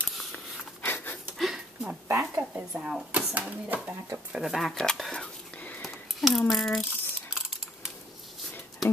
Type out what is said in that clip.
My backup is out, so I need a backup for the backup. Elmer's. I think